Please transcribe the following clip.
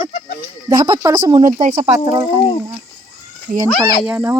Dapat pala sumunod tayo sa patrol kanina. Ayan pala yan. Oh.